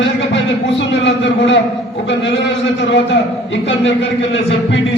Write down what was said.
వేదిక పైన కూర్చున్న వాళ్ళందరూ కూడా ఒక నెల రోజుల తర్వాత ఇక్కడికి వెళ్ళే జెడ్పీటీసీ.